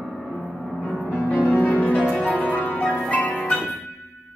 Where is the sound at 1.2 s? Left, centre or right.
Left.